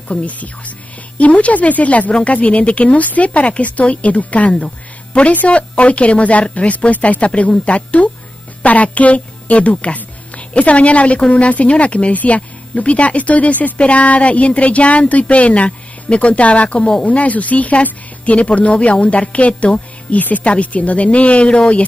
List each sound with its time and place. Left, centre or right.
0.1 s a woman's voice: left
4.5 s music: left
5.5 s a woman's voice: left